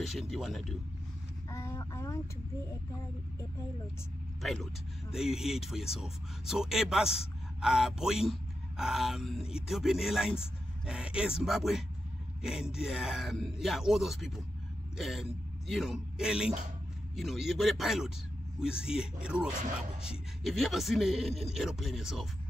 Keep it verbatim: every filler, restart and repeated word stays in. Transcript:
Do you want to do? I, I want to be a pilot. A pilot. Pilot. There you hear it for yourself. So Airbus, uh, Boeing, um, Ethiopian Airlines, uh, Air Zimbabwe, and um, yeah, all those people. And you know, Airlink, you know, you've got a pilot who is here, a rural Zimbabwe. She, if you ever seen a, an, an aeroplane yourself,